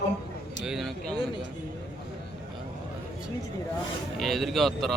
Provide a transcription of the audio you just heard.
ఎదురుగా వస్తారు.